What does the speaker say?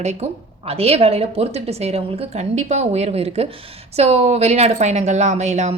கிடைக்கும். அதே வேலையில் பொறுத்துக்கிட்டு செய்கிறவங்களுக்கு கண்டிப்பாக உயர்வு இருக்குது. ஸோ வெளிநாடு பயணங்கள்லாம் அமையலாம்.